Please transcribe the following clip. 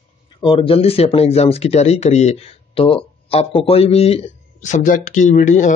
और जल्दी से अपने एग्जाम्स की तैयारी करिए। तो आपको कोई भी सब्जेक्ट की वीडियो।